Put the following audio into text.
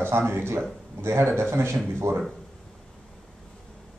சாமி வைக்கல. They had a definition before it.